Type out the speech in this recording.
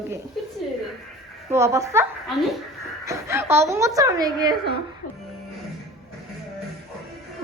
그치? 너 와봤어? 아니? 와본 것처럼 얘기해서.